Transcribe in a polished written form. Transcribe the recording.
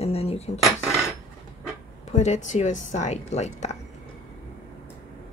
And then you can just put it to your side like that.